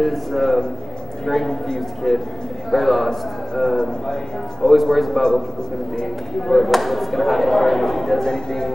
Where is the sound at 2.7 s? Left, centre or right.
Centre.